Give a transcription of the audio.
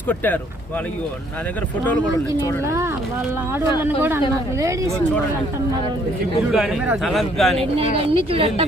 కొట్టారు వాళ్ళు. నా దగ్గర ఫోటోలు కూడా ఉన్నాయి చూడండి. వాళ్ళ ఆడవాళ్ళని కూడా అన్నారు, లేడీస్ కూడా అంటున్నారు. జిబ్బుకు కానీ తలకు కానీ. అన్ని చూడట.